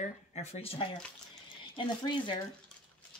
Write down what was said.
Or freeze dryer, in the freezer.